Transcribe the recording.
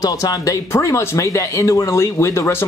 All time. They pretty much made that into an Elite with the